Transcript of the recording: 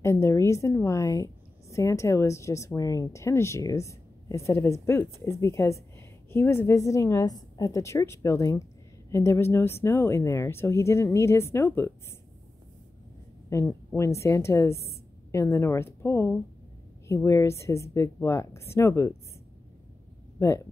And the reason why Santa was just wearing tennis shoes instead of his boots is because he was visiting us at the church building and there was no snow in there, so he didn't need his snow boots. And when Santa's in the North Pole, he wears his big black snow boots. But